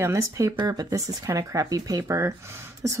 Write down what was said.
On this paper, but this is kind of crappy paper. This